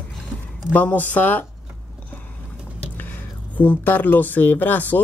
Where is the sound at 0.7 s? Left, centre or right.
Left.